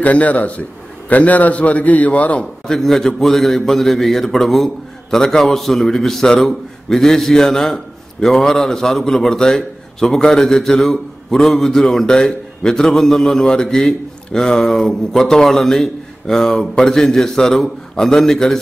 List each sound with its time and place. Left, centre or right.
0.0 s a man's voice: left
2.6 s a man's voice: centre